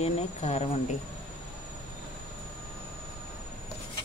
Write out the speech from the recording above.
కారం అండి.